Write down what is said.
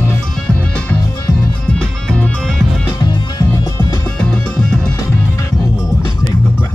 Pause, take a breath.